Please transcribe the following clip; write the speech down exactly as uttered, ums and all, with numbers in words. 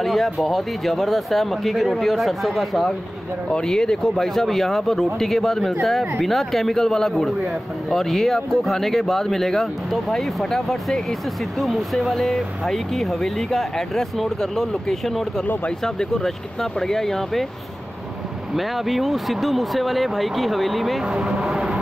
लिया, बहुत ही ज़बरदस्त है मक्की की रोटी और सरसों का साग। और ये देखो भाई साहब, यहाँ पर रोटी के बाद मिलता है बिना केमिकल वाला गुड़, और ये आपको खाने के बाद मिलेगा। तो भाई फटाफट से इस सिद्धू मूसे वाले भाई की हवेली का एड्रेस नोट कर लो, लोकेशन नोट कर लो। भाई साहब देखो रश कितना पड़ गया यहाँ पे। मैं अभी हूँ सिद्धू मूसे वाले भाई की हवेली में।